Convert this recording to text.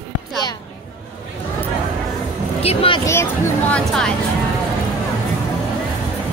Yeah. Get my dance move montage.